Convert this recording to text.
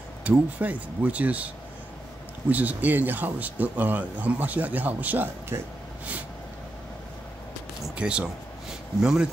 Through faith, which is in Yahweh, Hamashiach Yahawashi. Okay. Okay, so remember the